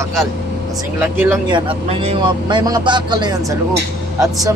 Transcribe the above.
Bakal. Kasing laki lang yan at may mga bakal na yan sa loob. At sa